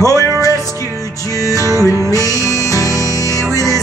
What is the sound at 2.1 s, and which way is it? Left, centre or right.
Music, left.